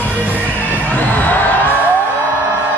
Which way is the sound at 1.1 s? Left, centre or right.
Left.